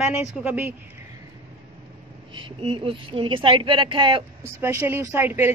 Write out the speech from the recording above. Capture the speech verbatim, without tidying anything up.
मैंने इसको कभी उस यानी कि साइड पे रखा है, स्पेशली उस साइड पे।